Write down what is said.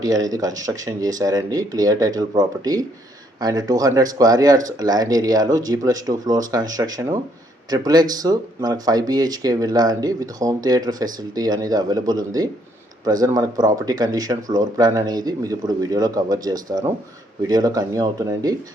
అనేది కన్స్ట్రక్షన్ చేశారండి. Clear title property and 200 square yards land ఏరియాలో G+2 floors construction, XXX మనకు 5 BHK villa అండి. With home theatre facility అనేది అవైలబుల్ ఉంది. ప్రజెంట్ మనకు property condition, floor plan అనేది మీకు ఇప్పుడు వీడియోలో కవర్ చేస్తాను. వీడియోలో కంటిన్యూ అవుతుందండి.